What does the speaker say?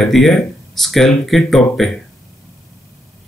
रहती है स्कैल्प के टॉप पे।